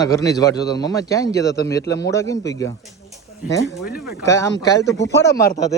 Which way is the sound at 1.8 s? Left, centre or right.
Left.